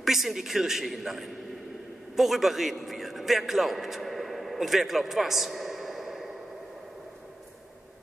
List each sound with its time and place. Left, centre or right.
0.0 s a man's voice: centre